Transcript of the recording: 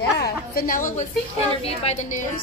Yeah, Vanilla was interviewed by the news.